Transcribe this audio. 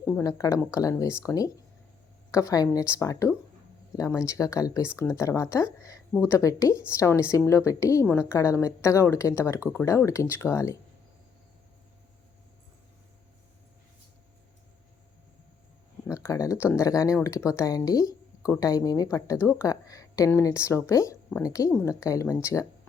మునక్కాడ ముక్కలను వేసుకొని ఒక 5 మినిట్స్ పాటు ఇలా మంచిగా కలిపేసుకున్న తర్వాత మూత పెట్టి స్టవ్ని సిమ్లో పెట్టి మునక్కాడలు మెత్తగా ఉడికేంత వరకు కూడా ఉడికించుకోవాలి. మునక్కాడలు తొందరగానే ఉడికిపోతాయండి, ఎక్కువ టైం ఏమీ పట్టదు. ఒక 10 మినిట్స్ లోపే మనకి మునక్కాయలు మంచిగా